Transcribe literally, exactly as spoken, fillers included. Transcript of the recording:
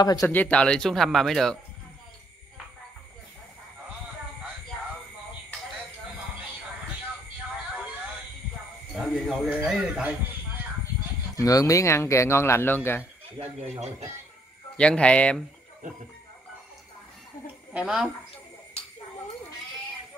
Phải xin giấy tờ lại xuống thăm bà mới được. Làm gì ngồi đây lấy đi thầy. Ngượng miếng ăn kìa, ngon lành luôn kìa. Dân thèm. Thèm không?